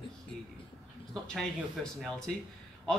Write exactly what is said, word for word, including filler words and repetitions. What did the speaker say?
Hear you. It's not changing your personality. I've